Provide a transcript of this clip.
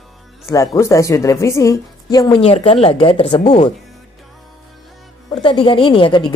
selaku stasiun televisi yang menyiarkan laga tersebut. Pertandingan ini akan